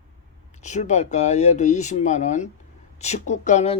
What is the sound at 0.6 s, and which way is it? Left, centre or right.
A woman's voice, left.